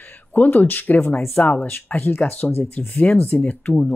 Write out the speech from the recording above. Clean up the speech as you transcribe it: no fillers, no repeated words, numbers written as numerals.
Quando eu descrevo nas aulas as ligações entre Vênus e Netuno,